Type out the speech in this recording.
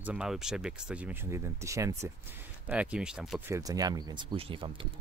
Mały przebieg, 191 tysięcy, jakimiś tam potwierdzeniami, więc później Wam to